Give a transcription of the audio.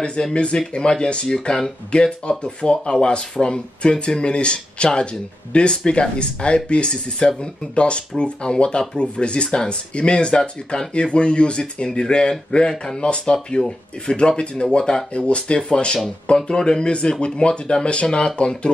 Is a music emergency, you can get up to 4 hours from 20 minutes charging. This speaker is IP67 dustproof and waterproof resistance. It means that you can even use it in the rain. Rain cannot stop you. If you drop it in the water, it will still function. Control the music with multi-dimensional control.